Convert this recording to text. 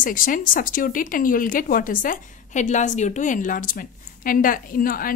Section, substitute it and you will get what is the head loss due to enlargement. And